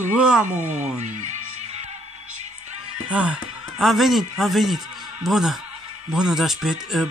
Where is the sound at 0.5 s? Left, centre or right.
Centre.